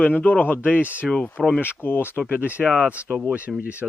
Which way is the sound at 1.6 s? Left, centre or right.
Left.